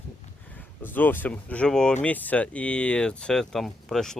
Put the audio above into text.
Зовсім живого місця, і це там пройшло.